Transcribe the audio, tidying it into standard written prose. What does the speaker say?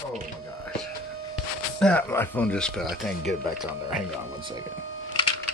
Oh my gosh. My phone just fell. I think I can get it back on there. Hang on one second.